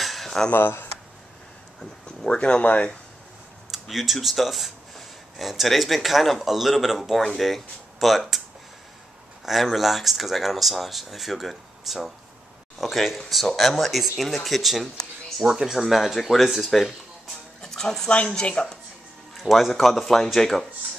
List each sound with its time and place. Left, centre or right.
0.0 s a sound: centre
0.5 s speech: left
2.3 s speech: left
3.8 s speech: centre
9.5 s speech: centre
15.0 s a sound: centre
15.4 s speech: centre
17.6 s a sound: centre
18.3 s speech: centre
19.3 s speech: centre